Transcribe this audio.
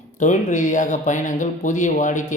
தொழில் ரீதியாக பயணங்கள், புதிய வாடிக்கை.